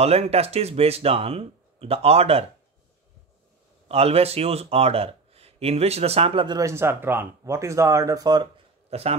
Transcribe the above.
Following test is based on the order. Always use order in which the sample observations are drawn. What is the order for the sample?